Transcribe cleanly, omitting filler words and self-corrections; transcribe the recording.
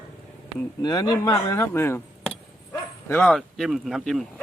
เนื้อนิ่มมากเลยครับนี่ แล้วก็จิ้มน้ำจิ้ม